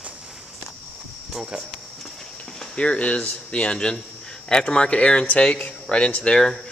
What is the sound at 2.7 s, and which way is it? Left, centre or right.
Speech, left.